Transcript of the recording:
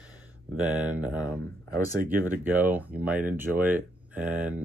then I would say give it a go. You might enjoy it. And